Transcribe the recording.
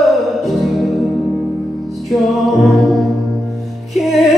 Too strong. Can't.